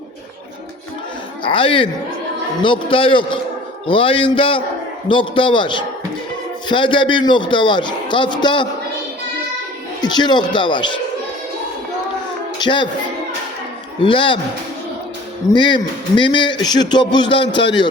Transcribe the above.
Ayn nokta yok. Gayında nokta var. F'de bir nokta var. Kaf'ta iki nokta var. Kef, lem, mim. Mimi şu topuzdan tanıyor.